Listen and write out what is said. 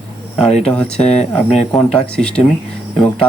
আর এটা হচ্ছে আপনার কন্টাক্ট সিস্টেমই এবং।